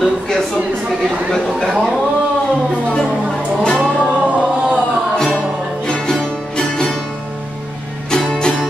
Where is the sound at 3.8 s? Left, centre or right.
Centre.